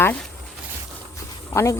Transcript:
অনেক।